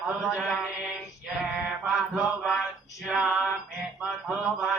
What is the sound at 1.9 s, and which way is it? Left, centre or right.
Mantra, centre.